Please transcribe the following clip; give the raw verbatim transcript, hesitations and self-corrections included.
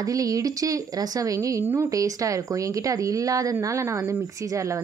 அதில் இடித்து ரசம் வைங்க, இன்னும் டேஸ்ட்டாக இருக்கும். என்கிட்ட அது இல்லாததுனால நான் வந்து மிக்சி ஜாரில் வந்து.